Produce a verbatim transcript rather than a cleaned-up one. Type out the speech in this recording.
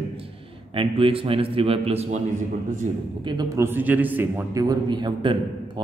And two x minus three y plus one is equal to zero. Okay, the procedure is same, whatever we have done for.